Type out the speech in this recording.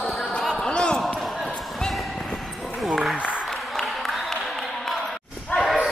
Woi.